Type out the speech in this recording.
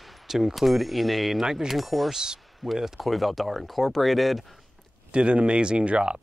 to include in a night vision course with Coy Valdar Incorporated. Did an amazing job.